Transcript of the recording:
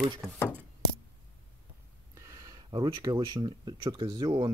Ручка. Ручка очень четко сделана.